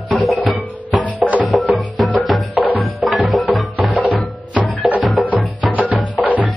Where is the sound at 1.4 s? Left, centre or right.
Centre.